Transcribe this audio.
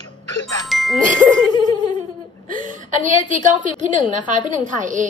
ขึ้นมา อันนี้ไอจีกล้องฟิล์มพี่หนึ่งนะคะ พี่หนึ่งถ่ายเอง